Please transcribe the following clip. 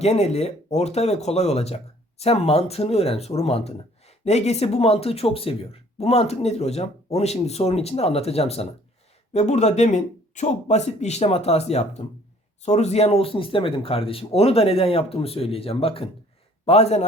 Geneli orta ve kolay olacak. Sen mantığını öğren, soru mantığını. LGS bu mantığı çok seviyor. Bu mantık nedir hocam? Onu şimdi sorunun içinde anlatacağım sana. Ve burada demin çok basit bir işlem hatası yaptım. Soru ziyan olsun istemedim kardeşim. Onu da neden yaptığımı söyleyeceğim. Bakın bazen